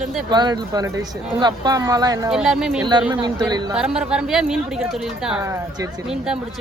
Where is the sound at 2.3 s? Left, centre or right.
Centre.